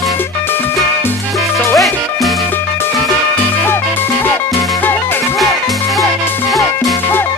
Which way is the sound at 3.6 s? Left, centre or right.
Left.